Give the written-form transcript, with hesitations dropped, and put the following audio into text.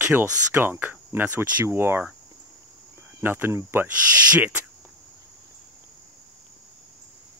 Kill skunk. And that's what you are. Nothing but shit.